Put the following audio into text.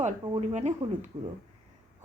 অল্প পরিমাণে হলুদ গুঁড়ো।